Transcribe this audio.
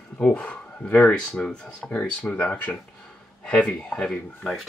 Oh, very smooth, very smooth action. Heavy, heavy knife.